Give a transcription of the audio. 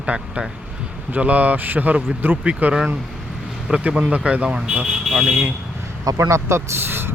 Act आहे, ज्याला शहर विद्रुपीकरण प्रतिबंध कायदा म्हणतात. आणि आपण आत्ताच